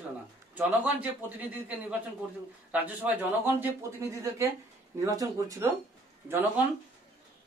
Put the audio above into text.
না। জনগণ যে প্রতিনিধিদেরকে নির্বাচন করছিল রাজ্যসভায়, জনগণ যে প্রতিনিধিদেরকে নির্বাচন করছিল, জনগণ।